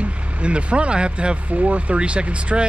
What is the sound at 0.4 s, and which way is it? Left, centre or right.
Speech, right.